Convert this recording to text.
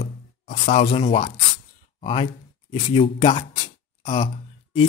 1,000 watts. All right, if you got a